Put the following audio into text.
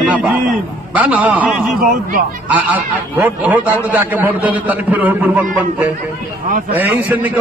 ना बा। बा ना? जी, बहुत बा। वोट होता तो जाके वोट दे देता, फिर वही बुर्बक बन के यही से निकल।